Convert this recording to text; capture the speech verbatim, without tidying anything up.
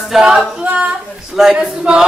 Stop like a small.